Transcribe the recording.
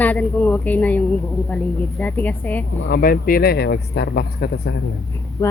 Natin kung okay na yung buong paligid. Dati kasi Mahaba yung pila eh. Mag-Starbucks ka ta sana.